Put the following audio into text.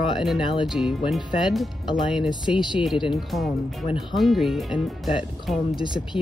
An analogy: when fed, a lion is satiated and calm. When hungry, and that calm disappears.